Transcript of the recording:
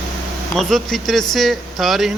Mazot filtresi tarihine